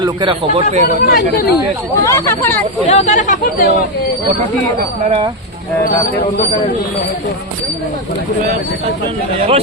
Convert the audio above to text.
লোকেরা খবর পেয়ে হয়তো এখানে ছুটে এসেছে। ফটোটি আপনারা রাতের অন্ধকারের জন্য হয়তো।